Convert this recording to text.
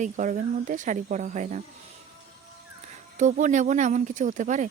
এই গরমের মধ্যে শাড়ি পরা হয় না। তবুও নেবো না এমন কিছু হতে পারে?